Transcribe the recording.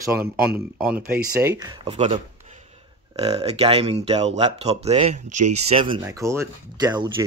On the PC. I've got a gaming Dell laptop there, G7 they call it, Dell.